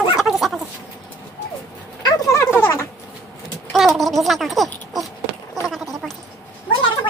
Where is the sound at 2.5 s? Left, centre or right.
Left.